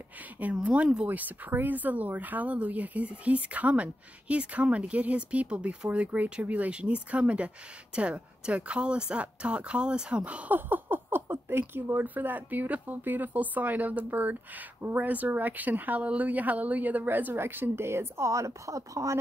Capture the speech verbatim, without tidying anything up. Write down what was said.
In one voice to praise the Lord. Hallelujah. He's coming. He's coming to get his people before the Great Tribulation. He's coming to, to, to call us up, to call us home. Oh, thank you, Lord, for that beautiful, beautiful sign of the bird. Resurrection. Hallelujah. Hallelujah. The resurrection day is on upon